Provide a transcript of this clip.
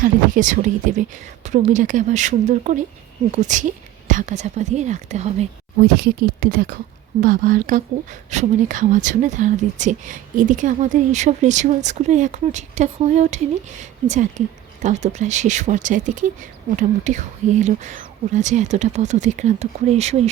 চারিদিকে ছড়িয়ে দেবে। প্রমীলাকে আবার সুন্দর করে গুছিয়ে ঢাকা চাপা দিয়ে রাখতে হবে। ওইদিকে কীর্তি দেখো, বাবা আর কাকু সমানে খাওয়ার জন্য তাড়া দিচ্ছে। এদিকে আমাদের এইসব রিচুয়ালসগুলো এখনও ঠিকঠাক হয়ে ওঠেনি, যাকে তাও তো প্রায় শেষ পর্যায়ের দিকে মোটামুটি হয়ে এলো। ওরা যে এতটা পথ অতিক্রান্ত করে এসেও।